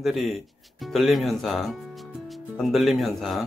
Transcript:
핸들이 들림 현상, 흔들림 현상.